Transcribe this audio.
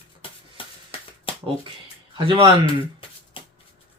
오케이. 하지만.